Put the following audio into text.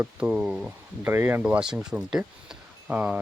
ಇವತ್ತು dry and washing ಶುಂಠಿ.